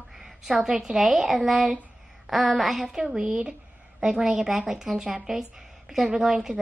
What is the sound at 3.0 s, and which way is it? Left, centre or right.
Speech, right.